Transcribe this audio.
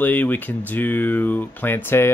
We can do Plantea.